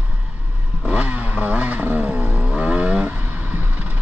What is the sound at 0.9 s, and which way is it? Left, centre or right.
Motorcycle, right.